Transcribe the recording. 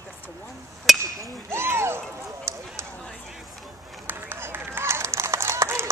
Us to one perfect game.